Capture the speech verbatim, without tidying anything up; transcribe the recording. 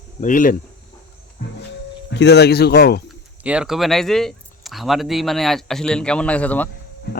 বুঝলেন কি দাদা, কিছু কও? এর কবে নাই যে আমার দি মানে আস- আসলেন, কেমন লাগছে তোমার?